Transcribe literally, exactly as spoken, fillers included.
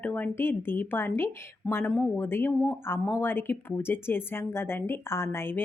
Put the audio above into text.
అటువంటి దీపాన్ని మనము ఉదయము అమ్మవారికి పూజ చేశాం కదండి, ఆ నైవేద్యం.